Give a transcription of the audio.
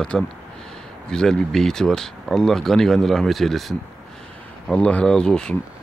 Allah'tan güzel bir beyti var. Allah gani gani rahmet eylesin. Allah razı olsun.